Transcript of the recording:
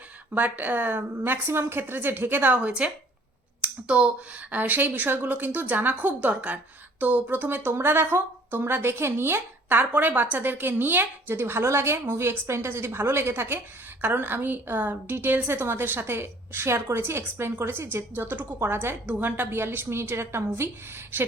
But maximum ক্ষেত্রে যে ঢেকে দেওয়া হয়েছে, তো সেই বিষয়গুলো কিন্তু জানা খুব দরকার। তো প্রথমে তোমরা দেখো, তোমরা দেখে নিয়ে তারপরে বাচ্চাদেরকে নিয়ে যদি ভালো লাগে মুভি এক্সপ্লেনটা যদি ভালো লেগে থাকে, কারণ আমি ডিটেলসে তোমাদের সাথে শেয়ার করেছি, এক্সপ্লেন করেছি যে যতটুকু করা যায়। 2 ঘন্টা 42 মিনিটের একটা মুভি।